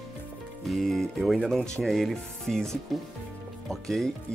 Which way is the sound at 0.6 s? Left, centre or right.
Centre.